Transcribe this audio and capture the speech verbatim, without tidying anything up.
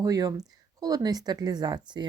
Холодної стерилізації.